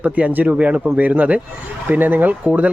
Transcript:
5 രൂപയാണ് ഇപ്പം വരുന്നത്. പിന്നെ നിങ്ങൾ കൂടുതൽ